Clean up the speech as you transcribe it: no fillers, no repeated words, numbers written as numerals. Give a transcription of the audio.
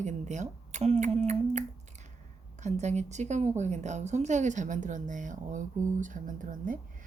먹어야겠는데요. 간장에 찍어 먹어야겠는데. 아유, 섬세하게 잘 만들었네. 어이구, 잘 만들었네.